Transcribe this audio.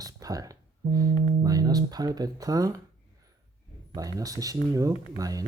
8 마이너스 8베타 마이너스 16 마이너스.